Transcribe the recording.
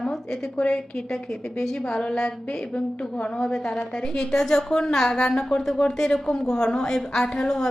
এতে করে ক্ষীরটা খেতে বেশি ভালো লাগবে এবং একটু ঘন হবে তাড়াতাড়ি। ক্ষীরটা যখন রান্না করতে করতে এরকম ঘন আঠালো হবে।